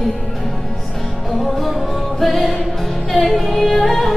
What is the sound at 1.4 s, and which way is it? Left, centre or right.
Music, centre.